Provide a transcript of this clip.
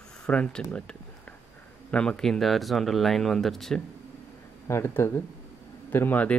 Front inverted. நமக்கு இந்த horizontal line வந்துருச்சு. அடுத்தது திரும்ப அதே.